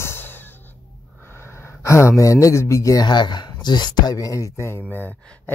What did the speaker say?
Oh man, niggas be getting high just typing anything, man.